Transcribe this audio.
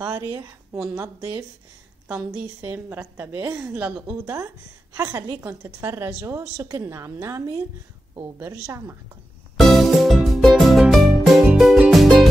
المطارح وننظف تنظيفة مرتبة للأوضة. حخليكم تتفرجوا شو كنا عم نعمل وبرجع معكم.